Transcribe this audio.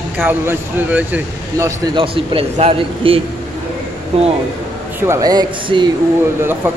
Carlos Lanche, nosso empresário aqui, com o tio Alex, o da.